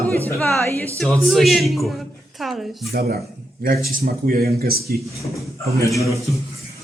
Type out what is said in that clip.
Kuźwa, i jeszcze To od sosiku. pluje mi na talerz. Dobra, jak ci smakuje jankeski pomiocie?